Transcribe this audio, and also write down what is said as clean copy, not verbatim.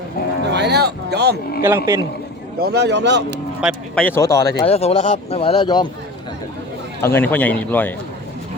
ไม่ไหวแล้ว ยอม กำลังเป็น ยอมแล้วยอมแล้ว ไปยโสต่อเลยสิ ไปยโสแล้วครับ ไม่ไหวแล้วยอม เอาเงินให้พ่อใหญ่นี่ร้อย